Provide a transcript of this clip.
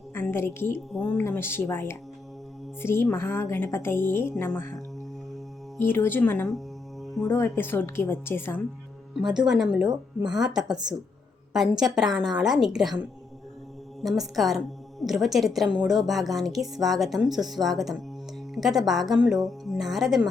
అందరికీ ఓం నమ శివాయ. శ్రీ మహాగణపతయే నమః. ఈరోజు మనం మూడో ఎపిసోడ్కి వచ్చేసాం. మధువనంలో మహాతపస్సు, పంచప్రాణాల నిగ్రహం. నమస్కారం. ధ్రువచరిత్ర మూడో భాగానికి స్వాగతం, సుస్వాగతం. గత భాగంలో నారద.